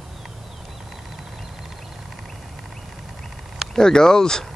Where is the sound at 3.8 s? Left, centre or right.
Centre.